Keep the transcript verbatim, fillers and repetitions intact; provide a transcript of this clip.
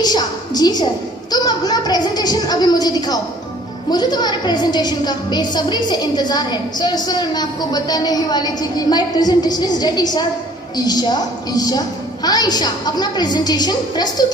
ईशा। जी sir. तुम अपना presentation अभी मुझे दिखाओ। मुझे तुम्हारे प्रेजेंटेशन का बेसब्री से इंतजार है। सर सर मैं आपको बताने ही वाली थी कि My presentation is ready sir. Isha Isha. हाँ ईशा, अपना प्रेजेंटेशन प्रस्तुत।